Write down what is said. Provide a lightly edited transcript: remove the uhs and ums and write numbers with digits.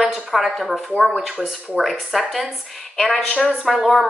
To product number 4, which was for acceptance, and I chose my Laura.